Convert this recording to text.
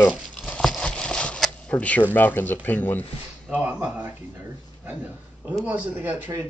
Pretty sure Malkin's a penguin. Oh, I'm a hockey nerd. I know. Well, who was it that got traded?